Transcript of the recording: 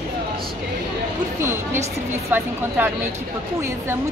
Por fim, neste serviço vais encontrar uma equipa coesa,